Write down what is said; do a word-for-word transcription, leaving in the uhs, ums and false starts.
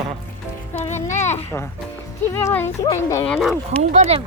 그러면은 어. 티비 보는 시간이 되면은 공부를.